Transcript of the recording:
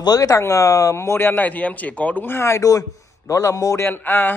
Với cái thằng model này thì em chỉ có đúng hai đôi, đó là model A.